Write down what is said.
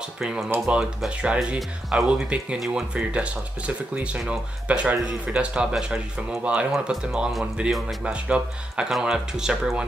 Supreme on mobile, like the best strategy. I will be making a new one for your desktop specifically, so you know, best strategy for desktop, best strategy for mobile. I don't want to put them all in one video and like mash it up. I kind of want to have two separate ones.